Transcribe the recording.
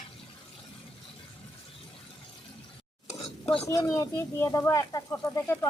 কষিয়ে নিয়েছি, দিয়ে দেবো একটা ছোটো দেখে।